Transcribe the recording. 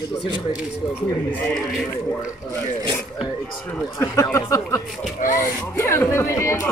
The decision-making skills of the people in the right are extremely high caliber. Limited.